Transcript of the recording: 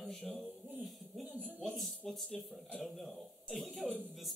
Show. What's different? I don't know. I like how at this